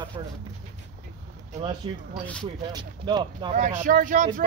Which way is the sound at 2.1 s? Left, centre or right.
Centre.